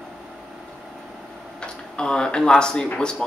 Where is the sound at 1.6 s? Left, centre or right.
Centre.